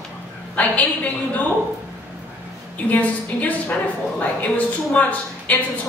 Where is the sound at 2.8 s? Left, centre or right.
Left.